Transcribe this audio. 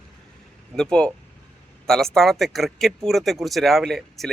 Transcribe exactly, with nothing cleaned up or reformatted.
ഇന്നിപ്പോൾ തലസ്ഥാനത്തെ ക്രിക്കറ്റ് പൂരത്തെക്കുറിച്ച് രാവിലെ ചില.